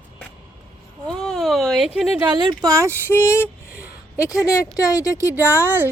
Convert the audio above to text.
ও, এখানে ডালের পাশে এখানে একটা, এটা কি ডাল?